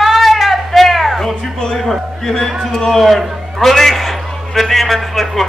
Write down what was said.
Up there. Don't you believe her? Give in to the Lord. Release the demon's liquid.